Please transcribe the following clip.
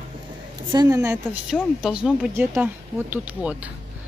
Цены на это все должно быть где-то вот тут вот.